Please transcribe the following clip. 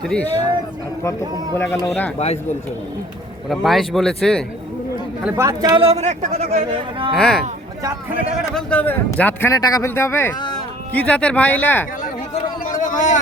30। আর কত বলে গেল ওরা? 22 বলছে। ওরা 22 বলেছে। খালি বাচ্চা হলো আমার একটা কথা কয়ে। হ্যাঁ। চারখানে টাকাটা ফেলতে হবে। জাতখানে টাকা ফেলতে হবে। কি জাতের ভাই এলা?